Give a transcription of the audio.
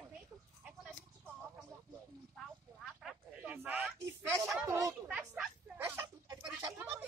É quando a gente coloca um palco lá pra tomar. E fecha tudo. Fecha tudo. A gente vai deixar tudo aberto.